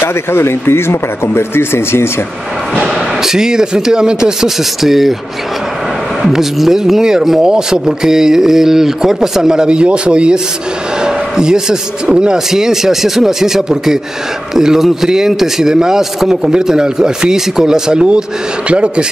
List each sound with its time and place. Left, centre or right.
0.0 s speech: left
2.8 s speech: centre
4.8 s speech: centre
6.2 s speech: centre
16.5 s speech: centre
18.7 s speech: right